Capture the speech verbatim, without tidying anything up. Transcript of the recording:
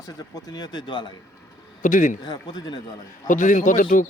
যে প্রতিনিয়তই দেওয়া লাগে। প্রতিদিন? হ্যাঁ, প্রতিদিনে দেওয়া লাগে। প্রতিদিন কতটুকু?